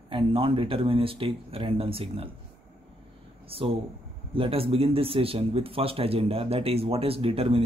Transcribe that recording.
and non-deterministic random signal. So let us begin this session with first agenda, that is what is deterministic.